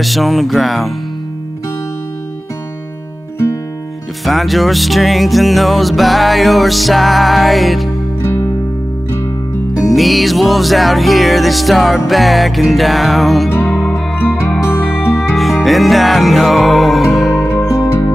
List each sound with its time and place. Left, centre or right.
0.0 s music: centre
4.2 s music: centre
8.2 s music: left
9.8 s music: centre
14.7 s music: left
15.3 s music: centre
17.4 s music: left